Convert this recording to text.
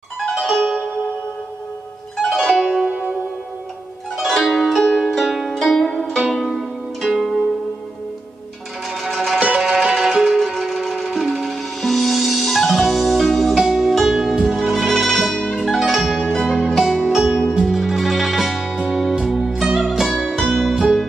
(no speech)